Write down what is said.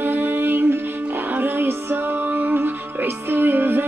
Out of your soul, race through your